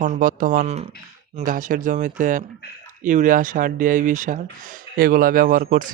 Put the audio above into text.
এখন বর্তমান ঘাসের জমিতে ইউরিয়া সার, ডিআইবি সার এগুলা ব্যবহার করছি।